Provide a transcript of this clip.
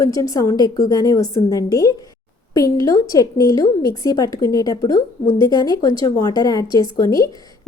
కొంచెం సౌండ్ ఎక్కువగానే వస్తుందండి. పిండ్లు చట్నీలు మిక్సీ పట్టుకునేటప్పుడు ముందుగానే కొంచెం వాటర్ యాడ్ చేసుకొని.